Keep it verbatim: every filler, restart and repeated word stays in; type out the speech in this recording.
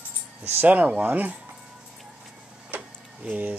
The center one is